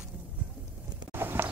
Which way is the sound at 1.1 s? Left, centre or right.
Right.